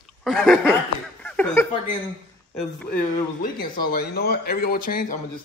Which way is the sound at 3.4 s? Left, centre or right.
Left.